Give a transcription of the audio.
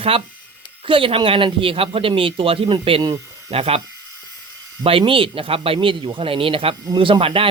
ครับ เครื่องจะทำงานทันทีครับเขาจะมีตัวที่มันเป็นนะครับ ใบมีดนะครับ ใบมีดจะอยู่ข้างในนี้นะครับ มือสัมผัสได้